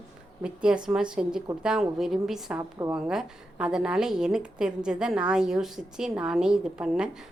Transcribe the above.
வித்தியாசமாக செஞ்சு கொடுத்தா அவங்க விரும்பி சாப்பிடுவாங்க. அதனால் எனக்கு தெரிஞ்சதை நான் யோசித்து நானே இது பண்ணேன்.